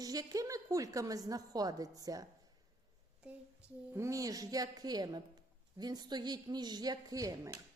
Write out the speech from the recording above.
Між якими кульками знаходиться? Такі. Між якими? Він стоїть між якими?